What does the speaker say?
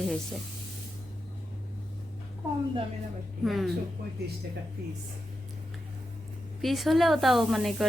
হয়েছে। কম দামের আবার কি, 135 টাকা পিস। পিস হলেও তাও মানে।